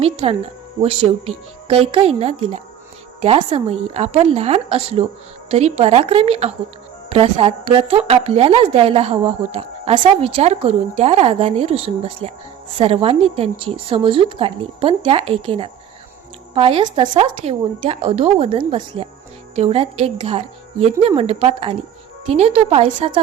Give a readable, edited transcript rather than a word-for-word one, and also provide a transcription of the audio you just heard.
मित्रांना व शेवटी कैकईंना दिला. त्या समयी आपण लहान असलो तरी पराक्रमी आहोत. प्रसाद प्रथम आपल्यालाच द्यायला हवा होता असा विचार करून त्या रागाने रुसून बसल्या. सर्वांनी त्यांची समजूत काढली, पण त्या ऐकेनात. पायस तसाच ठेवून त्या अधोवदन बसल्या. तेवढ्यात एक घार यज्ञमंडपात आली. तिने तो पायसाचा